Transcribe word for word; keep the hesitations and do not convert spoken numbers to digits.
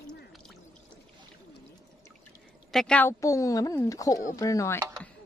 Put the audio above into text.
แต่เกาปรุงแล้วมันโขไปหน่อย.